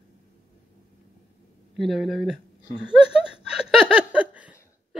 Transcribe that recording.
Mira, mira, mira.